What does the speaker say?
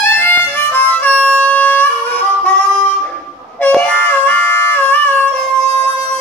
(no speech)